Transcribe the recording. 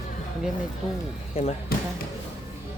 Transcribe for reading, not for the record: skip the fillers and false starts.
เรียกในตู้ ใช่ไหม ใช่